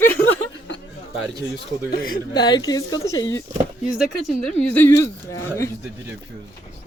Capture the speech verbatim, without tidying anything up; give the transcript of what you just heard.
Berke yüz koduyla indirim. Belki yüz katı şey, yüzde kaç indirim? Yüzde yüz yani. Yüzde bir yapıyoruz.